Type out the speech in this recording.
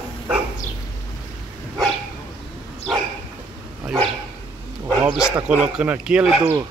Aí o Robson está colocando aqui, ele do